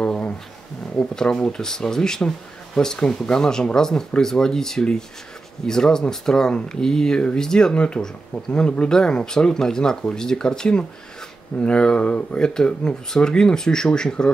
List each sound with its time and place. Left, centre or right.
0.0 s speech: centre